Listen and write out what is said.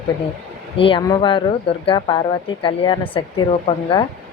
ఈ అమ్మవారు దుర్గా పార్వతి కళ్యాణ శక్తి రూపంగా.